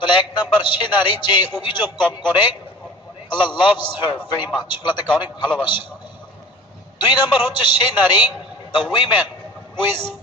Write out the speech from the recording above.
তাহলে এক নাম্বার, সে নারী যে অভিযোগ কম করে, Allah loves her very much, আল্লাহ তাকে অনেক ভালোবাসে। দুই নাম্বার হচ্ছে সেই নারী, the women who is